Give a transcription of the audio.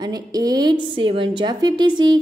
અને 8 7 જા 56.